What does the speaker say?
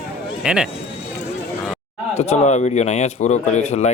હે ને? તો ચલો, આ વિડીયોને અહીંયા જ પૂરો કર્યો છે. લાઈક.